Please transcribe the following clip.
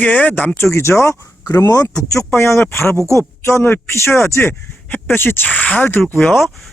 이게 남쪽이죠. 그러면 북쪽 방향을 바라보고 전을 피셔야지 햇볕이 잘 들고요.